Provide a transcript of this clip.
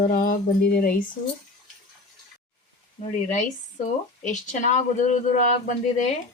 ಉದುರಾಗಿ ಬಂದಿದೆ ರೈಸು. ನೋಡಿ, ರೈಸು ಎಷ್ಟು ಚೆನ್ನಾಗಿ ಉದುರು ಉದುರಾಗಿ ಬಂದಿದೆ.